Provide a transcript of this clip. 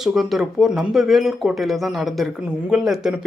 சுதந்திர போர் நம்ம வேலூர் கோட்டையில தான் நடந்திருக்குன்னு உங்களில் எத்தனை